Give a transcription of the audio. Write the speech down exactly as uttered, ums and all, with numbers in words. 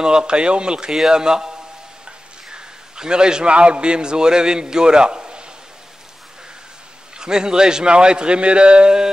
غقا يوم القيامة خمي غيجمع ربي مزورة ذي نقورة خميت غيجمع وايت غميرة.